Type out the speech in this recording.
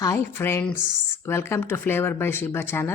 Hi friends, welcome to Flavour by Sheeba channel.